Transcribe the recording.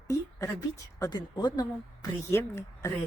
І робіть один одному приємні речі.